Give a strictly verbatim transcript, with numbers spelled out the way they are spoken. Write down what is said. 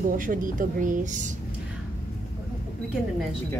Negosyo dito, Grace? We can mention.